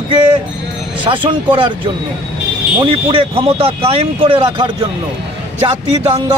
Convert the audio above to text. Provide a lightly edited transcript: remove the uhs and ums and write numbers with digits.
শাসন করার জন্য, মণিপুরে ক্ষমতা কায়েম করে রাখার জন্য জাতি দাঙ্গা।